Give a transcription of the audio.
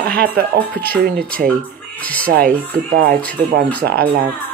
I had the opportunity to say goodbye to the ones that I love.